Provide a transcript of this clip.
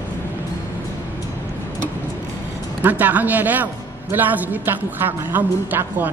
ຫຼັງຈາກເຮົາແຍ່ແລ້ວ ເວລາເຮົາຊິຫຍິບຈັກທຸກຄັ້ງ ໃຫ້ເຮົາໝູນຈັກກ່ອ